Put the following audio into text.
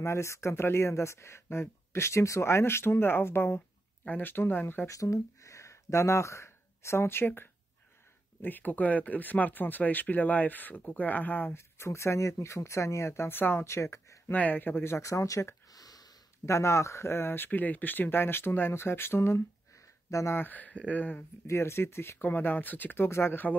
Alles kontrollieren, das bestimmt so eine Stunde Aufbau, eine Stunde, 1,5 Stunden. Danach Soundcheck. Ich gucke Smartphones, weil ich spiele live, gucke, aha, funktioniert, nicht funktioniert, dann Soundcheck. Naja, ich habe gesagt Soundcheck. Danach spiele ich bestimmt eine Stunde, 1,5 Stunden. Danach, wie ihr seht, ich komme dann zu TikTok, sage Hallo.